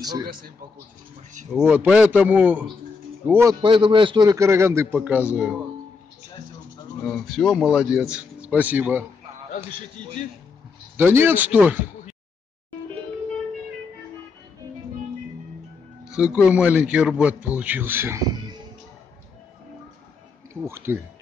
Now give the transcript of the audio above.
Вот поэтому я историю Караганды показываю. Все, молодец. Спасибо. Разрешите идти? Да нет, стой. Такой маленький Арбат получился. Ух ты.